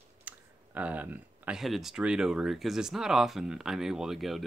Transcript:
I headed straight over because it's not often I'm able to go to